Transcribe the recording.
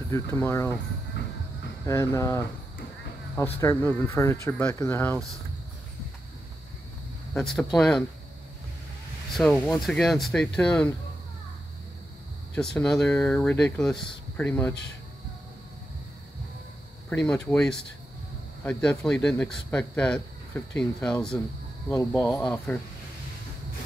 To do tomorrow, and I'll start moving furniture back in the house. That's the plan. So once again, stay tuned. Just another ridiculous, pretty much waste. I definitely didn't expect that 15,000 low ball offer.